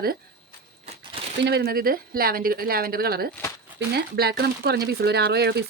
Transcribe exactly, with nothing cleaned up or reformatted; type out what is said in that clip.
പിന്നെ വരുന്നത് ഇത് lavender lavender colour. പിന്നെ ബ്ലാക്ക് നമുക്ക് കുറഞ്ഞ പീസുള്ളൂ, ഒരു ആറോ ഏഴോ പീസ്.